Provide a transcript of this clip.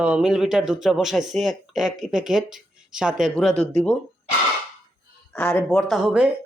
মিল্কভিটার দুধটা বসাইছি এক প্যাকেট, সাথে গুঁড়া দুধ দিব। আর ভর্তা হবে।